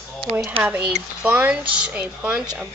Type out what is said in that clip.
We have a bunch, a bunch, a